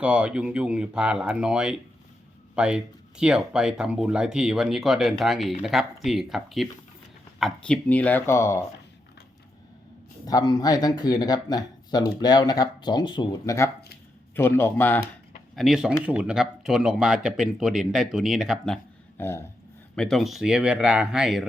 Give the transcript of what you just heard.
ก็ยุ่งยุ่งๆอยู่พาหลานน้อย ไปเที่ยวไปทำบุญหลายที่วันนี้ก็เดินทางอีกนะครับ ที่ขับคลิป อัดคลิปนี้แล้วก็ ทำให้ทั้งคืนนะครับนะสรุปแล้วนะครับสองสูตรนะครับ ชนออกมาอันนี้สองสูตรนะครับ ชนออกมาจะเป็นตัวเด่นได้ตัวนี้นะครับนะ ไม่ต้องเสียเวลาให้